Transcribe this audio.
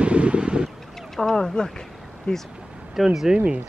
Oh, look, he's doing zoomies.